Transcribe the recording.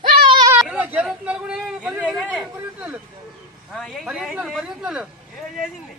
పరిగెత్తున్నారు.